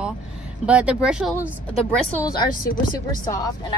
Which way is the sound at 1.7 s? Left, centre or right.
Centre.